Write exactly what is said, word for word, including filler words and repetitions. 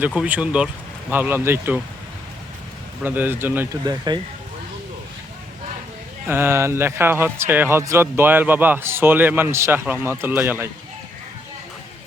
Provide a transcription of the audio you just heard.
যে খুবই সুন্দর, ভাবলাম যে একটু আপনাদের জন্য একটু দেখাই। লেখা হচ্ছে হজরত দয়াল বাবা সোলেমান শাহ রহমতুল্লাহ আলাই।